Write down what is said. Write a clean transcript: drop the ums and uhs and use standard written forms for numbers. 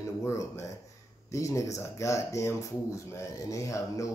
In the world, man. These niggas are goddamn fools, man, and they have no